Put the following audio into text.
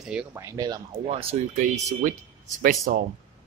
Thì các bạn, đây là mẫu Suzuki Swift Special.